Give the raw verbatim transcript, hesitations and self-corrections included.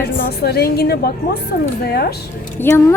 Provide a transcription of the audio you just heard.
Aslında rengine bakmazsanız eğer. Yanına.